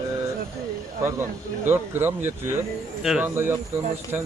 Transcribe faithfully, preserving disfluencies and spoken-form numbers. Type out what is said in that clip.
Pardon, dört gram yetiyor. Evet. Şu anda yaptığımız tel